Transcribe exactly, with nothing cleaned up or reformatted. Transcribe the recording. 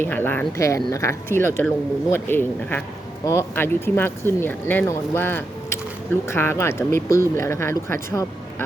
หาร้านแทนนะคะ ที่เราจะลงมือนวดเองนะคะ เพราะอายุที่มากขึ้นเนี่ยแน่นอนว่า ลูกค้าก็อาจจะไม่ปลื้มแล้วนะคะ ลูกค้าชอบ